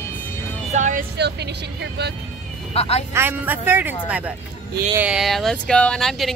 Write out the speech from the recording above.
Zara's still finishing her book. I'm a third into my book. Yeah, let's go. And I'm getting